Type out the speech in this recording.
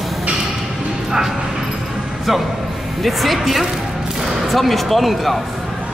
So, und jetzt seht ihr, jetzt haben wir Spannung drauf.